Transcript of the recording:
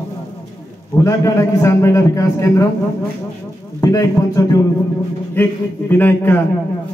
हुलाकडाँडा किसान महिला विकास केन्द्र, विनायक पञ्चदेउल 1 विनायकका।